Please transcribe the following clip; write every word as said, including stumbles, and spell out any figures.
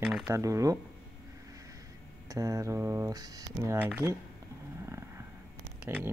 Kita dulu. Terus ini lagi kayak gini.